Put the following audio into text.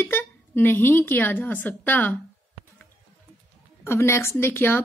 नहीं किया जा सकता। अब नेक्स्ट देखिए आप।